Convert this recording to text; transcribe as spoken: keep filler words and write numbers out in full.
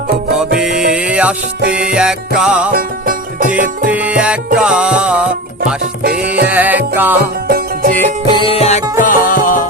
ও ভবে আসতে একা, যেতে একা, আসতে একা, যেতে একা।